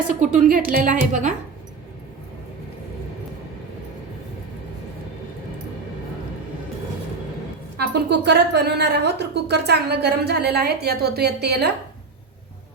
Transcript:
असं कुटून घेतलेलं आहे बघा. आपण कुकरात बनवणार आहोत, तर कुकर चांगला गरम झालेला आहे, त्यात ओतूया तेल.